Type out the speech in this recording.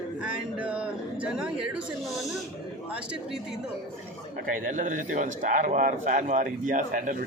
And ಜನ ಎರಡು ಸಿನಿಮಾವನ್ನು ಅಷ್ಟೇ ಪ್ರೀತಿಯಿಂದ ಒಪ್ಕೊಳ್ಳಿ. ಅಕ್ಕ, ಇದೆಲ್ಲದರ ಜೊತೆಗೆ ಒಂದು star war, fan war ಇದೆಯಾ ಸ್ಯಾಂಡಲ್ವುಡ್?